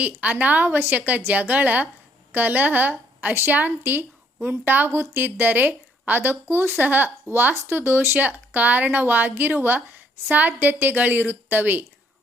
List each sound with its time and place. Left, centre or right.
0.2 s a woman's voice: right